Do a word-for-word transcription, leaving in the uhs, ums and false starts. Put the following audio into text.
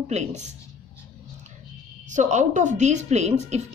Planes. So out of these planes, if